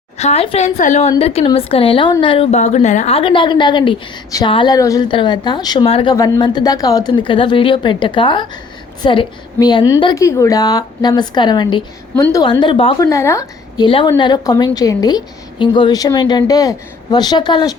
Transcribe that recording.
Hi friends, hello, అందరికీ నమస్కారం. ఎలా ఉన్నారు? బాగున్నారా? ఆగండి ఆగండి ఆగండి. చాలా రోజుల తర్వాత, సుమారుగా 1 మంత్ దాకా అవుతుంది కదా వీడియో పెట్టక. సరే, మీ అందరికీ కూడా నమస్కారం అండి. ముందు అందరు బాగున్నారా? ఎలా ఉన్నారో కామెంట్ చేయండి. ఇంకో విషయం ఏంటంటే, వర్షాకాలం.